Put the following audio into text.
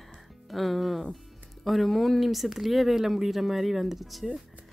ஒரு 3 நிமிஷத்துலேயே வேலை முடிகிற மாதிரி வந்துடுச்சு.